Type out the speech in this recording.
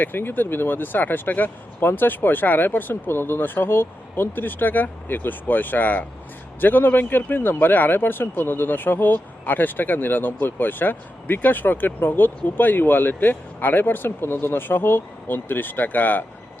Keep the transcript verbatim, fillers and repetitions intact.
এক রিঙ্গিতের বিনিময় দিচ্ছে আঠাশ টাকা পঞ্চাশ পয়সা, আড়াই পার্সেন্ট প্রণোদনা সহ উনত্রিশ টাকা একুশ পয়সা। যে কোনো ব্যাংকের পিন নাম্বারে আড়াই পার্সেন্ট প্রণোদনা সহ আঠাশ টাকা নিরানব্বই পয়সা। বিকাশ, রকেট, নগদ, উপায় ওয়ালেটে আড়াই পার্সেন্ট প্রণোদনা সহ উনত্রিশ টাকা।